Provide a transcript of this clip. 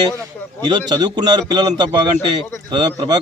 ఈరోజు చదువుకున్నారు పిల్లలంతా బాగంటే.